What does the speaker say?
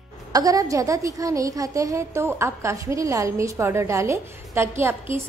अगर आप ज़्यादा तीखा नहीं खाते हैं तो आप काश्मीरी लाल मिर्च पाउडर डालें ताकि आपकी